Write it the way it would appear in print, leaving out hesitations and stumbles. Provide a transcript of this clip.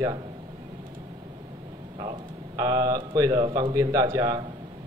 下。好啊，为了方便大家。